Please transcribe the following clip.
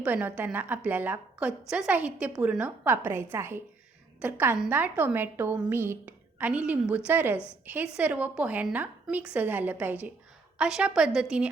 बनवताना आपल्याला कच्चं साहित्य पूर्ण वापरायचं आहे. तर कांदा, टोमॅटो, मीठ आणि लिंबूचा रस हे सर्व पोह्यांना मिक्स झालं पाहिजे. अशा पद्धतीने.